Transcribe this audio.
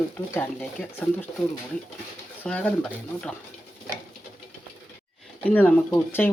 YouTube ചാനലിലേക്ക് സന്തോഷത്തോടു കൂടി സ്വാഗതം പറയുന്നു കേട്ടോ. ഇന്ന് നമുക്ക്.